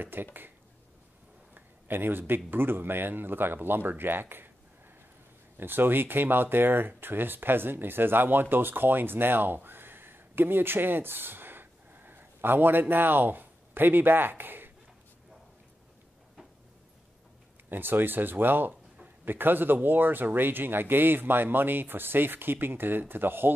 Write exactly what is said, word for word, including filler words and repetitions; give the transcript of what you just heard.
Heretic. And he was a big brute of a man, looked like a lumberjack. And so he came out there to his peasant and he says, I want those coins now. Give me a chance. I want it now. Pay me back. And so he says, well, because of the wars are raging, I gave my money for safekeeping to, to the Holy